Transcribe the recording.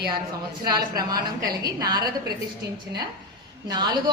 6 సంవత్సరాల ప్రమాణం కలిగి నారద ప్రతిష్ఠించిన నాలుగో.